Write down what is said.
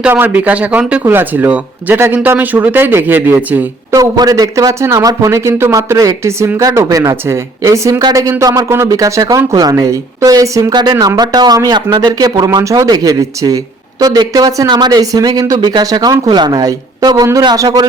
আমার বিকাশ অ্যাকাউন্টটি খোলা ছিল, যেটা কিন্তু আমি শুরুতেই দেখিয়ে দিয়েছি। তো উপরে দেখতে পাচ্ছেন আমার ফোনে কিন্তু মাত্র একটি সিম কার্ড ওপেন আছে। এই সিম কার্ডে কিন্তু আমার কোনো বিকাশ অ্যাকাউন্ট খোলা নেই। তো এই সিম কার্ডের নাম্বারটাও আমি আপনাদেরকে প্রমাণ সহ দেখিয়ে দিচ্ছি। তো দেখতে পাচ্ছেন আমার এই সিমে কিন্তু বিকাশ অ্যাকাউন্ট খোলা নাই। তো বন্ধুরা, আশা করি।